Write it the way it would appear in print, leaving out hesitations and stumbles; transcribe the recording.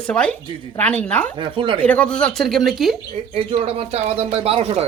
ভাই। জি। রানিং না? হ্যাঁ, ফুল রানিং। এটা কত যাচ্ছেন কেমনে কি? এই জোড়াটা আমার চাওয়া দাম ভাই 1200 টাকা।